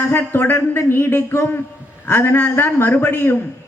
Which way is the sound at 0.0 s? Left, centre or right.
Left.